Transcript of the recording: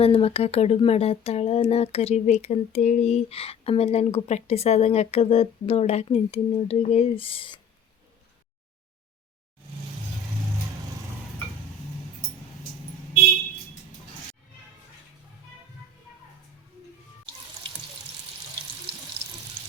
ನಮ್ಮ ಅಕ್ಕ ಕಡುಬು ಮಾಡತ್ತಾಳ, ನಾ ಕರಿಬೇಕಂತೇಳಿ. ಆಮೇಲೆ ನನಗೂ ಪ್ರಾಕ್ಟೀಸ್ ಆದಂಗೆ ಆಕ್ಕದ, ನೋಡಾಕ ನಿಂತೀನಿ ನೋಡ್ರಿ ಗೈಸ್.